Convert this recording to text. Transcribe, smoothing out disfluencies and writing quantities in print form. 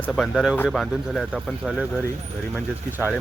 आता बंधारा वगैरे बांधून झाले, आता आपण चाललोय घरी. घरी म्हणजेच की शाळेमध्ये.